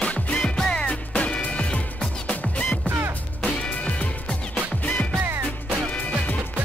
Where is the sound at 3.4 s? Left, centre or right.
Left.